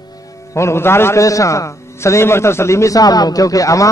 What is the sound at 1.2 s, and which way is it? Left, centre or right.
A man's voice, left.